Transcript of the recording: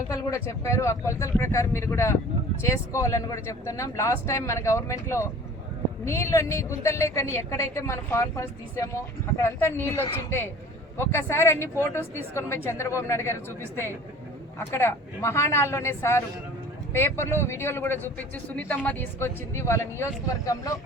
కొలతలు కూడా చెప్పారు. ఆ కొలతల ప్రకారం మీరు కూడా చేసుకోవాలని కూడా చెప్తున్నాం. లాస్ట్ టైం మన గవర్నమెంట్లో నీళ్ళు అన్ని గుంతల్లే కానీ ఎక్కడైతే మన ఫార్మ్ ఫండ్స్ తీసామో అక్కడంతా నీళ్ళు వచ్చింటే ఒక్కసారి అన్ని ఫొటోస్ తీసుకొని పోయి చంద్రబాబు నాయుడు గారు చూపిస్తే అక్కడ మహానాల్లోనే సారు పేపర్లు వీడియోలు కూడా చూపించి సునీతమ్మ తీసుకొచ్చింది వాళ్ళ నియోజకవర్గంలో.